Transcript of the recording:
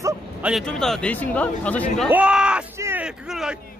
아니, 좀 이따 4시인가? 5시인가? 와, 씨! 그걸.